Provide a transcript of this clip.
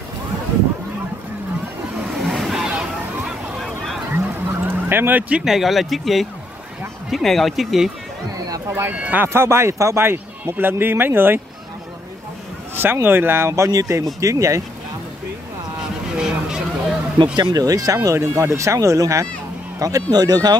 Em ơi, chiếc này gọi là chiếc gì? Chiếc này gọi chiếc gì? Là phao bay. À, phao bay, phao bay. Một lần đi mấy người? 6 người là bao nhiêu tiền một chuyến vậy? Một chuyến là một người là 150. 150, 6 người đừng ngồi được 6 người luôn hả? Còn ít người được không?